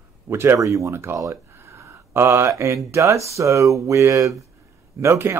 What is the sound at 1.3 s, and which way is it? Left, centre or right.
Speech, right.